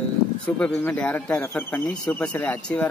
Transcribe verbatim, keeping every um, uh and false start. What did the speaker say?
Super premium டேரெக்டாக refer பண்ணி super star achiever.